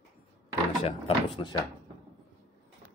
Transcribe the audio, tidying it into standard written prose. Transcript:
Ito na siya. Tapos na siya.